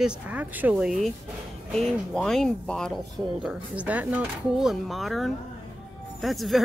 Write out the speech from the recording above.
Is actually a wine bottle holder. Is that not cool and modern? That's very